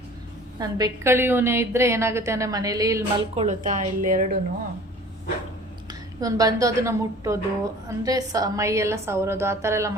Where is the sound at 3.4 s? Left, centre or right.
Right.